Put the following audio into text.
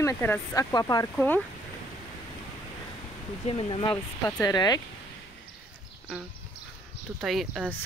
Idziemy teraz z aquaparku. Idziemy na mały spacerek. Tutaj z